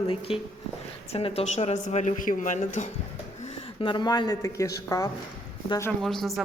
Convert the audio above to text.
Великий. Це не то, що розвалюхи в мене тут. Нормальний такий шкаф. Даже можна за.